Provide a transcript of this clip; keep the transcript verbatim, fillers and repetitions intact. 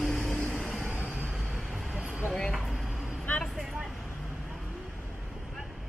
Marcela.